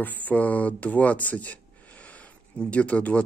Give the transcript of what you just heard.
20, где-то